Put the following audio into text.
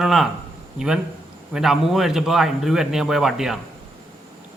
ഇവന്റെ അമ്മൂമ്മ മരിച്ചപ്പോൾ ഇന്റർവ്യൂ അറ്റൻഡ് ചെയ്യാൻ പോയ പാർട്ടിയാണ്.